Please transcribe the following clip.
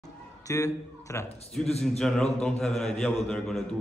2, 3. Students in general don't have an idea what they're going to do.